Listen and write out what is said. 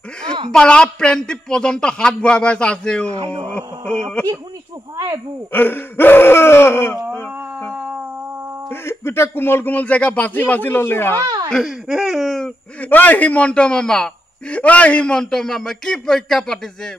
বাৰা পেণ্টি পৰ্যন্ত হাত ভৰাই ভৰাই চাইছে অ। কি শুনিছো হয় এইবোৰ? গোটেই কোমল কোমল জেগা বাচি বাচি ললে আৰু। ঐ হিমন্ত মামা, ঐ হিমন্ত মামা, কি পৰীক্ষা পাতিছে?